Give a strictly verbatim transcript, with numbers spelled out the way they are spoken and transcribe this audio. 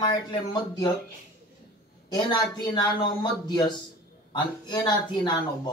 એટલે મધ્યક, એનાથી નાનો મધ્યસ્થ અને એનાથી નાનો.